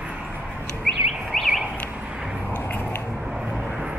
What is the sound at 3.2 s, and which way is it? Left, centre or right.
Vehicle, centre.